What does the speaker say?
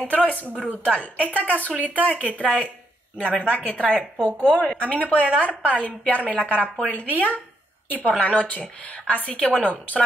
Es brutal. Esta capsulita que trae, la verdad que trae poco, a mí me puede dar para limpiarme la cara por el día y por la noche. Así que bueno, solamente